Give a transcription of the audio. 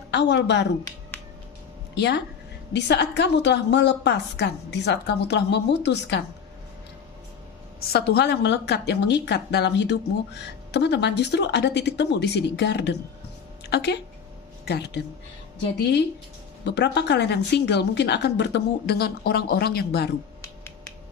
Awal baru. Ya, di saat kamu telah melepaskan, di saat kamu telah memutuskan satu hal yang melekat, yang mengikat dalam hidupmu, teman-teman, justru ada titik temu di sini, garden. Oke? Garden. Jadi, beberapa kalian yang single mungkin akan bertemu dengan orang-orang yang baru.